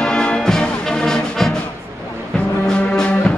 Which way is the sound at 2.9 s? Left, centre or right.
Centre.